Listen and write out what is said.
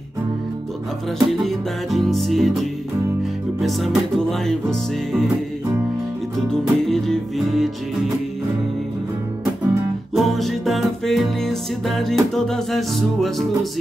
Toda fragilidade incide, e o pensamento lá em você, e tudo me divide. Longe da felicidade, todas as suas luzes.